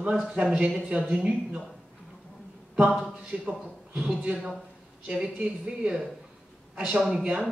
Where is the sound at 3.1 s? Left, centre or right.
Centre.